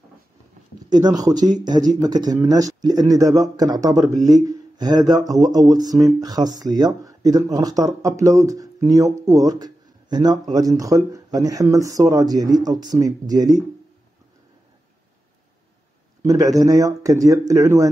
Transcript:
إذا خوتي هذه ما كتهمناش، لاني دابا كنعتبر باللي هذا هو أول تصميم خاص ليا. إذا غنختار upload new work. هنا غادي ندخل، غادي نحمل الصورة ديالي أو التصميم ديالي. من بعد هنايا كندير العنوان.